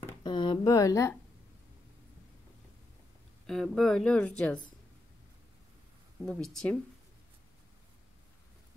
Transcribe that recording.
Böyle öreceğiz. Bu biçim.